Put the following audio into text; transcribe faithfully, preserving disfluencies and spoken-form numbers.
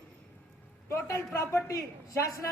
Total property शासना.